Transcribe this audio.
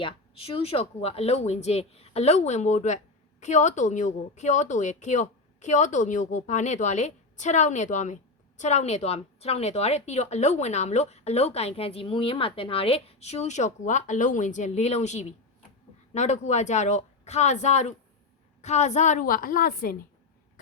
ရှူးရှော့ကူကအလုတ်ဝင်ခြင်းအလုတ်ဝင်ဖို့အတွက်ခယောတိုမျိုးကိုခယောတိုရဲ့ခယောခယောတိုမျိုးကိုဘာနဲ့သွားလဲခြေထောက်နဲ့သွားမယ်ခြေထောက်နဲ့သွားမယ်ခြေထောက်နဲ့သွားတယ်ပြီးတော့အလုတ်ဝင်တာမလို့အလုတ်ကင်ခန်းကြီးမူရင်းမှာတင်ထားတဲ့ရှူးရှော့ကူကအလုတ်ဝင်ခြင်းလေးလုံးရှိပြီ။နောက်တစ်ခုကကြတော့ခါဇရုခါဇရုကအလှစင်တယ်။